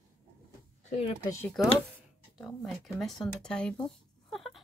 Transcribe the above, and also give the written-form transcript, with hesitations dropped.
Clear up as you go. Don't make a mess on the table.